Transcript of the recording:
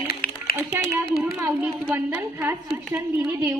अशा या गुरुमाऊलीस वंदन खास शिक्षण दिनी देऊ.